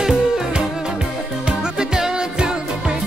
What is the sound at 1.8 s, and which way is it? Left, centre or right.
Music, centre.